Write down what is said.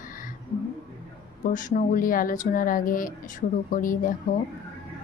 প্রশ্নগুলি আলোচনার আগে শুরু করি। দেখো।